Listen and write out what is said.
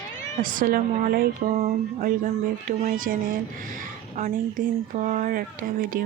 আসসালামু আলাইকুম, welcome back to my channel. অনেক দিন পর একটা ভিডিও।